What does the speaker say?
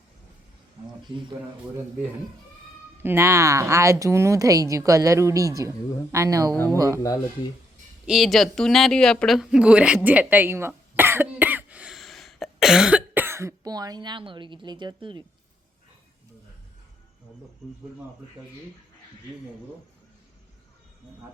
આમાં પિંક અને ઓરેન્જ બે હે ને? ના, આ જૂનું થઈ ગયું, કલર ઉડી ગયો. એવું હે? આ નવું હ. આમાં એક લાલ હતી. એ જતું ના રહ્યું, આપણે ગોરા જ હતા એમાં. પોણી ના મળ્યું એટલે જતું રહ્યું. આપણે ફૂલ ફૂલમાં આપણે કરીએ ઘી મોગરો.